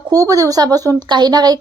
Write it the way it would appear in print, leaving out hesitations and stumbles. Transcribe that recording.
खूप दिवसापासून काही ना काही.